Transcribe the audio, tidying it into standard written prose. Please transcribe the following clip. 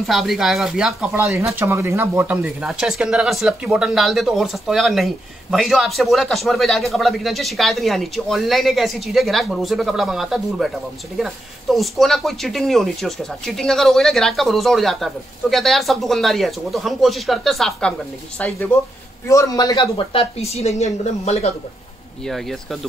Fabric आएगा भैया, कपड़ा देखना, चमक देखना, बॉटम देखना। अच्छा, इसके अंदर अगर स्लब की बॉटम डाल दे तो और सस्ता हो जाएगा? नहीं भाई, जो आपसे बोला कस्टमर पे जाके कपड़ा बिकना चाहिए, शिकायत नहीं आनी चाहिए। ऑनलाइन एक ऐसी चीज है, ग्राहक भरोसे पे कपड़ा मंगाता है, दूर बैठा हुआ हमसे, ठीक है ना, तो उसको ना कोई चीटिंग नहीं होनी चाहिए उसके साथ। चीटिंग अगर हो गई ना, ग्राहक का भरोसा उड़ जाता है, फिर तो कहता है यार सब दुकानदार ही ऐसे होंगे। तो हम कोशिश करते हैं साफ काम करने की। साइज देखो, प्योर मल का दुपट्टा है, पीसी नहीं है, इंडो मल का दुपट्टा। ये आ गया इसका।